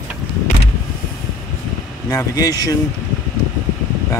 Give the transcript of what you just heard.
Navigation.